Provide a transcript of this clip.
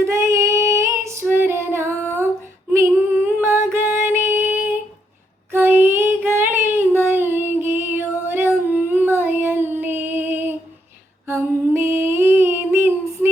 ഹൃദയേശ്വരനാം നിൻ മകനെ കൈകളിൽ നൽകിയോരമ്മയല്ലേ. അമ്മേ നിൻ.